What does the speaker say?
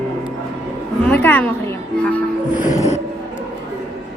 Вмикаємо грім. Ха-ха.